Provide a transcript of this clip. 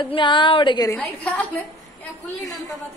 ಮ್ಯಾವಡೆಗೆರಿ.